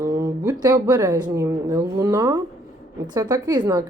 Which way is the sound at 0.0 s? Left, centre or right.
Centre.